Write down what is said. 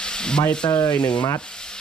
ใบเตย1มัด